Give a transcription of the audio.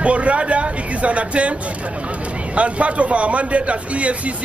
But rather it is an attempt and part of our mandate as EFCC.